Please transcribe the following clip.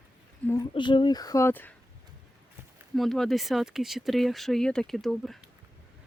Жилих хат. Мо два десятки чи три, якщо є, так і добре.